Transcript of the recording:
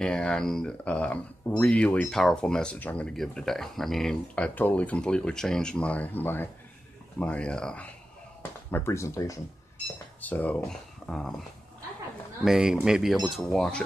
And really powerful message I'm going to give today. I mean, I've totally, completely changed my presentation. So may be able to watch it.